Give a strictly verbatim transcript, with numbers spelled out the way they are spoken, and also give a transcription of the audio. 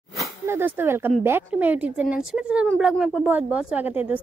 Hello दोस्तों, welcome back to my YouTube channel Sumita Sharma blog में आपको बहुत बहुत स्वागत है। दोस्तों।